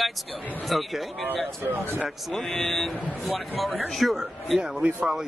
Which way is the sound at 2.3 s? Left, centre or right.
Centre.